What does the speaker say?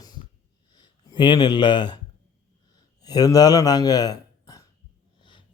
மீன் இல்லை. இருந்தாலும் நாங்கள்.